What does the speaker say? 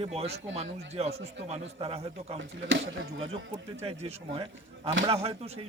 বয়স্ক মানুষ, যে অসুস্থ মানুষ, তারা হয়তো কাউন্সিলরের সাথে যোগাযোগ করতে চায় যে সময়, আমরা হয়তো সেই